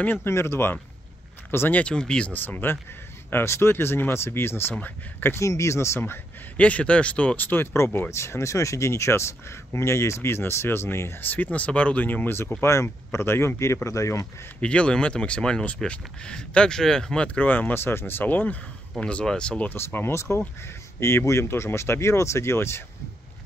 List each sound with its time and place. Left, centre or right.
0.0 s speech: left
1.8 s speech: centre
2.3 s speech: left
5.4 s speech: left
5.9 s speech: left
14.6 s speech: centre
19.7 s speech: left